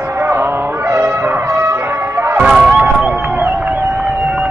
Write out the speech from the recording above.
All over again.